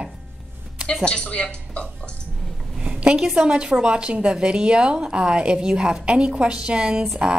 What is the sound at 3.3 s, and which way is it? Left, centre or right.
A woman's voice, centre.